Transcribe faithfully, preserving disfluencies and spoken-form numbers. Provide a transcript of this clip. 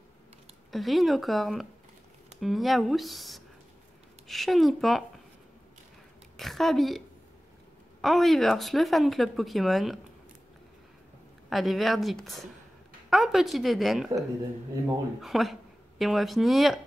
Rhinocorne, Miaous, Chenipan, Krabi, en reverse le fan club Pokémon. Allez, verdict, un petit Dédène. Ah, Dédène, il est marrant lui. Ouais. Et on va finir.